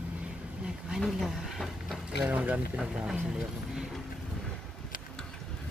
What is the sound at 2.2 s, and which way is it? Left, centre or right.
Speech, right.